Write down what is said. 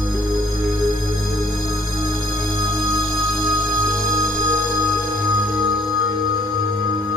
(no speech)